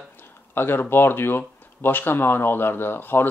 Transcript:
Agar bordiyu boshqa ma'nolarda.